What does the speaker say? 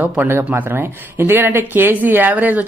పండుగ మాత్రమే. ఎందుకంటే కేజీ యావరేజ్.